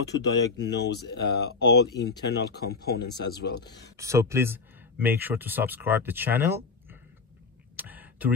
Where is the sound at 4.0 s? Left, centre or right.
Centre.